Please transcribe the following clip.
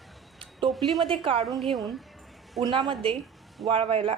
टोपलीमध्ये काढून घेऊन उन्हामध्ये वाळवायला.